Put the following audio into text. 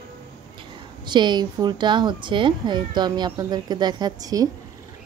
সেই ফুলটা হচ্ছে এই তো আমি আপনাদেরকে দেখাচ্ছি।